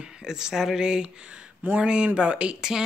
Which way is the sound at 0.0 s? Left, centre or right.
Centre.